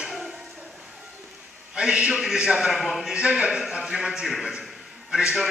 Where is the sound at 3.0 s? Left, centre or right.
Centre.